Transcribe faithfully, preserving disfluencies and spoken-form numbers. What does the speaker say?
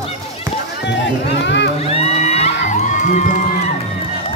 Two points.